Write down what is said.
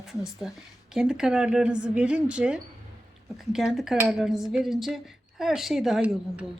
Hayatınızda. Kendi kararlarınızı verince, bakın kendi kararlarınızı verince her şey daha yolunda olacak.